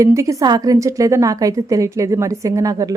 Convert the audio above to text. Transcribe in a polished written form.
ఎందుకు సహకరించట్లేదో నాకైతే తెలియట్లేదు. మరి సింగనగర్లో.